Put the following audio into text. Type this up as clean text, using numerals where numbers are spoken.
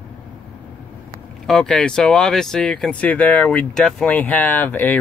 Okay, so obviously you can see there we definitely have a